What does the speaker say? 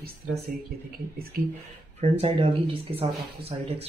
इस तरह से ये देखें, इसकी फ्रंट साइड आ गई जिसके साथ आपको साइड।